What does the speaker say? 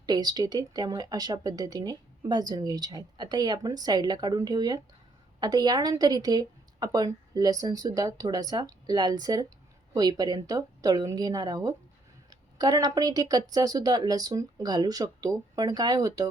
Taste येते, त्यामुळे अशा पद्धतीने भाजून घ्यायचे आहेत. आता हे आपण साईडला काढून ठेवूयात. आता यानंतर इथे आपण लसूणसुद्धा थोडासा लालसर होईपर्यंत तळून घेणार आहोत, कारण आपण इथे कच्चासुद्धा लसूण घालू शकतो, पण काय होतं,